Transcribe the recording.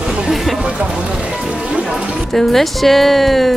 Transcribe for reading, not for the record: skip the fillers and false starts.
Delicious.